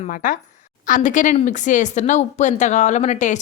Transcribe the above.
అనమాట. అందుకే నేను మిక్సీ చేస్తున్నా. ఉప్పు ఎంత కావాలో మన టేస్ట్.